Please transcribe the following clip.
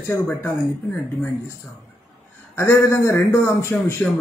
చర్చకు పెట్టాలని చెప్పి నేను డిమాండ్ చేస్తా ఉన్నాను. అదేవిధంగా రెండో అంశం విషయంలో.